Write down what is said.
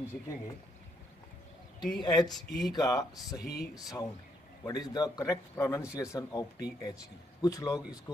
सीखेंगे THE का सही sound. What is the correct pronunciation of THE। कुछ लोग इसको